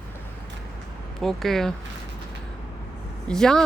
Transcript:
Поки я.